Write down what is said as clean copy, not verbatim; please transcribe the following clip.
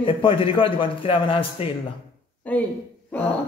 E poi ti ricordi quando tiravano la stella? Ehi,